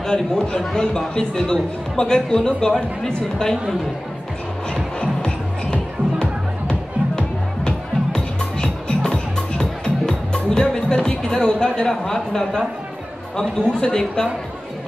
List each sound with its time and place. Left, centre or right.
0.0 s a man's voice: centre
5.0 s music: centre
11.8 s a man's voice: centre